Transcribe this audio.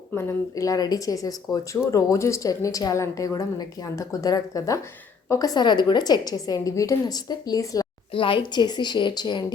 మనం ఇలా రెడీ చేసేసుకోవచ్చు. రోజు చట్నీ చేయాలంటే కూడా మనకి అంత కుదరదు కదా. ఒకసారి అది కూడా చెక్ చేసేయండి. వీడియో నచ్చితే ప్లీజ్ లైక్ చేసి షేర్ చేయండి.